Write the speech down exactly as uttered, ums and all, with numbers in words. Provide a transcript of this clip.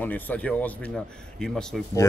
On je sad je ozbiljna, ima svoju porodicu.